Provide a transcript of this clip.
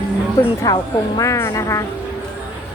ปึงเขากงมานะคะ